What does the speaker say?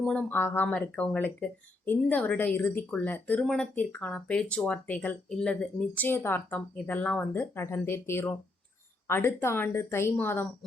திருமணம் ஆகாமல் இருக்கவங்களுக்கு இந்த வருட இறுதிக்குள்ள திருமணத்திற்கான பேச்சுவார்த்தைகள் இல்லது நிச்சயதார்த்தம் இதெல்லாம் நடந்தே தீரும். அடுத்த ஆண்டு தை மாதம்.